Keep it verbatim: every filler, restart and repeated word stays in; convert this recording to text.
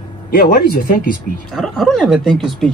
Yeah, what is your thank you speech? I don't, I don't have a thank you speech.